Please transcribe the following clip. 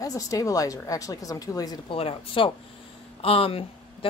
As a stabilizer, actually, because I'm too lazy to pull it out. So,